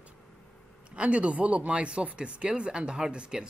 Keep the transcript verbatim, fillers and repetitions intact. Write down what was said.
عندي develop my soft skills and hard skills.